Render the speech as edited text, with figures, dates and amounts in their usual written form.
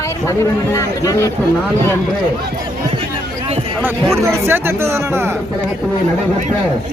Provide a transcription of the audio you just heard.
12/24 அன்று கூட்டத்தோட சேர்த்து எடுத்தது. பல்கலைக்கழகத்திலே நடைபெற்ற.